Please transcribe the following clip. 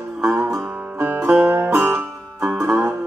(no speech)